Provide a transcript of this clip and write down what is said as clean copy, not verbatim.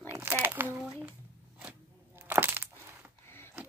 Like that noise.